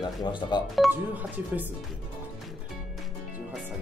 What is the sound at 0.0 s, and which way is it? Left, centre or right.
Speech, centre.